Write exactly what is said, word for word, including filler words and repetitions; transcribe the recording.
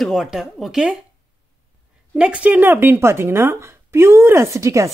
Water. Okay, next என்ன அப்படின்னு பார்த்தீங்கன்னா pure acetic acid.